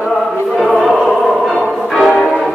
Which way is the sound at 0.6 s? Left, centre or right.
Centre.